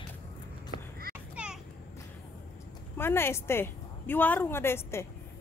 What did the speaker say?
Mana es teh? Di warung ada es teh.